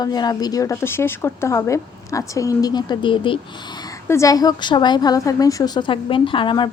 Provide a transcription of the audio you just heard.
যে না, ভিডিওটা তো শেষ করতে হবে, আচ্ছা এন্ডিং একটা দিয়ে দিই। তো যাই হোক, সবাই ভালো থাকবেন, সুস্থ থাকবেন। আর আমার